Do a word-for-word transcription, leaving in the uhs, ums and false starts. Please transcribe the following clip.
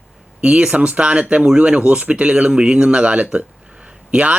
ഈ സംസ്ഥാനത്തെ മുഴുവൻ ഹോസ്പിറ്റലുകളും വിഴുങ്ങുന്ന കാലത്ത്. യാ.